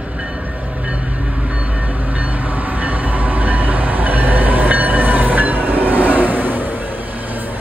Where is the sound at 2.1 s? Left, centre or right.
Right.